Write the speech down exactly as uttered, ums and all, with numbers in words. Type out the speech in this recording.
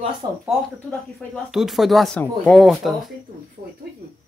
Doação, porta, tudo aqui foi doação. Tudo foi doação, foi, porta. Porta e tudo, foi tudinho.